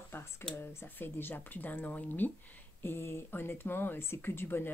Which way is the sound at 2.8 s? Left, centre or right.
Left.